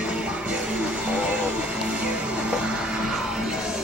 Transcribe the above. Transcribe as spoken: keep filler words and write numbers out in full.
(no speech)